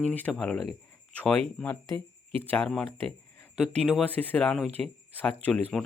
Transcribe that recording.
জিনিসটা ভালো লাগে, 6 মারতে কি 4 মারতে। তো 3 ওভার শেষে রান হয়েছে 47। মোট।